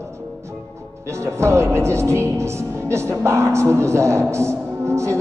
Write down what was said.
Mr. Freud with his dreams, Mr. Marx with his axe. See.